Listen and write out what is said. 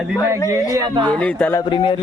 गेली तला प्रीमियर.